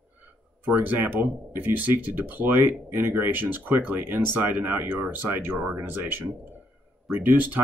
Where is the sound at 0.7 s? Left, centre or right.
Right.